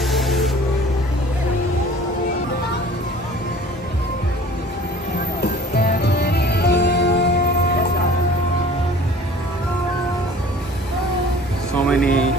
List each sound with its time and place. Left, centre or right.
0.0 s spray: centre
5.4 s music: left
11.7 s music: centre